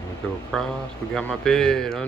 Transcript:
We go across, we got my bed.